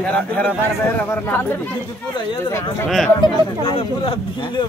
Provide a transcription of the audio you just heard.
হ্যাঁ।